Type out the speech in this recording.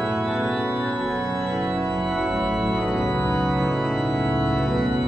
(no speech)